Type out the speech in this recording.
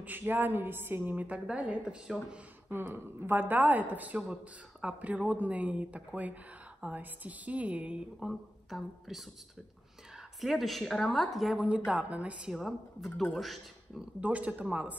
Ручьями весенними и так далее. Это все вода, это все вот о природной такой стихии, и он там присутствует. Следующий аромат, я его недавно носила в дождь. Дождь — это мало.